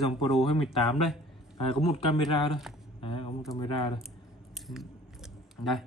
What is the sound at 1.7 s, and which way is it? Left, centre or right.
Speech, centre.